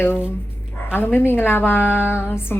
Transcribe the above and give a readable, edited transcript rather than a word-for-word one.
အားလုံးပဲမင်္ဂလာပါ။